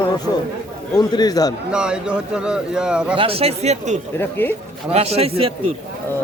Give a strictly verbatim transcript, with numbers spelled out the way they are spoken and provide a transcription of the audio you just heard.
উনত্রিশ ধান। না, এটা হচ্ছে হলো ইয়া, রাজশাহী ছিয়াত্তর। এটা কি? রাজশাহী ছিয়াত্তর।